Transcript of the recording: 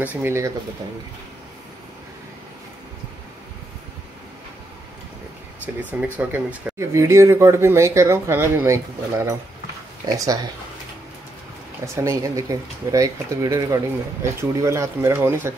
से मिलेगा तो बताएंगे। चलिए सब मिक्स होके मिक्स कर। ये वीडियो रिकॉर्ड भी मैं ही कर रहा हूँ, खाना भी मैं ही बना रहा हूँ, ऐसा है, ऐसा नहीं है। देखिए मेरा एक हाथ तो वीडियो रिकॉर्डिंग में है, चूड़ी वाला हाथ मेरा हो नहीं सकता।